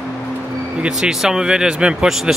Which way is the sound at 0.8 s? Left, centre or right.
Centre.